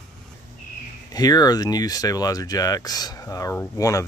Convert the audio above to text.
Here are the new stabilizer jacks, or one of